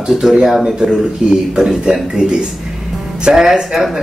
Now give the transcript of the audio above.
Tutorial metodologi penelitian kritis. Saya sekarang